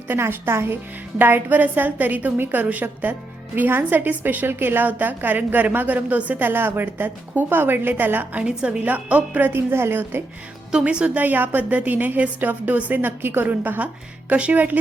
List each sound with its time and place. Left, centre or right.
0.2 s speech: right
1.2 s a woman's voice: right
6.5 s a woman's voice: right
8.4 s a woman's voice: right
9.5 s a woman's voice: right
10.8 s a woman's voice: right
11.2 s a woman's voice: right